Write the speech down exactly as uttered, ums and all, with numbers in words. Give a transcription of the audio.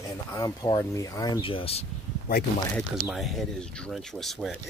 And I'm, pardon me, I'm just wiping my head because my head is drenched with sweat.